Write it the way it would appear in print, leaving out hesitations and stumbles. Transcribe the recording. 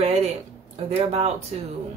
Read it, or they're about to.